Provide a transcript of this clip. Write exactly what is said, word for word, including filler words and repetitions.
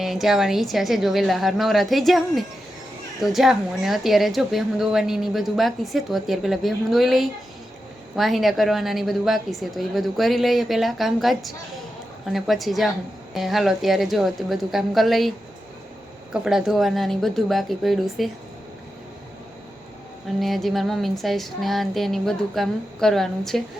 જવાની ઈચ્છા છે, જો વહેલા હાર નવરા થઈ જાઉં ને તો જાઉં. અને અત્યારે જો ભેહું દોવાની ની બધું બાકી છે, તો અત્યારે પેલા ભેહું દોઈ લઈ, વાહિંદા કરવાના ની બધું બાકી છે, તો એ બધું કરી લઈએ પહેલાં કામકાજ અને પછી જાઉં. હાલો અત્યારે જો તે બધું કામ કરી લઈ, કપડાં ધોવાના ની બધું બાકી પડ્યું છે અને હજી મારા મમ્મીની સાઈઝ ને આ ને તેની બધું કામ કરવાનું છે.